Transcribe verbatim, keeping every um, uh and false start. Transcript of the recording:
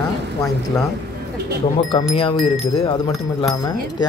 வாங்கிக்கலாம். ரொம்ப கம்மியாகவும் இருக்குது. அது மட்டும் இல்லாமல்.